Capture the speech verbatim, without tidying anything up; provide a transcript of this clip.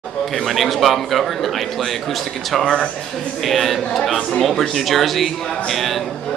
Okay, my name is Bob McGovern. I play acoustic guitar, and I'm from Old Bridge, New Jersey, and